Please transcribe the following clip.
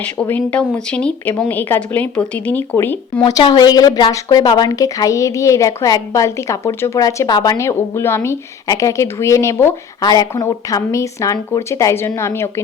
ওভেনটাও মুছে নিই এবং এই কাজগুলো আমি প্রতিদিনই করি। মোছা হয়ে গেলে ব্রাশ করে বাবানকে খাইয়ে দিয়ে এই দেখো এক বালতি কাপড় চোপড় আছে বাবানের, ওগুলো আমি একে একে ধুয়ে নেব। আর এখন ওর ঠাম্মি স্নান করছে, তাই জন্য আমি ওকে